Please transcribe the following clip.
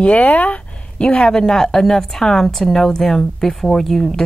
Yeah, you have not enough time to know them before you